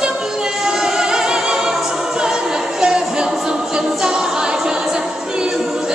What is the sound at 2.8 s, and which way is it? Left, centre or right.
A capella, centre.